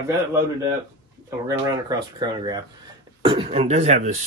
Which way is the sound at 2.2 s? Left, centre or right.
Centre.